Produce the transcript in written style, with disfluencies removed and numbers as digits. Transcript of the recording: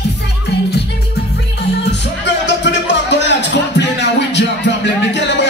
Some girl go to the bank, go lodge complain and withdraw problem. The girl.